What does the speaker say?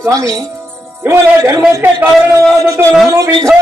ಸ್ವಾಮಿ, ಇವನ ಜನ್ಮಕ್ಕೆ ಕಾರಣವಾದದ್ದು ನಾನು ಬೀಜ.